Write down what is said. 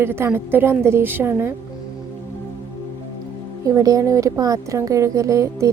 ഒരു തണുത്തൊരു അന്തരീക്ഷമാണ്. ഇവിടെയാണ് ഇവർ പാത്രം കഴുകൽ,